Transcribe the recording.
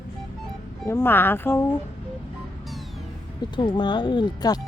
เดี๋ยวหมาเขา ไปถูกหมาอื่นกัด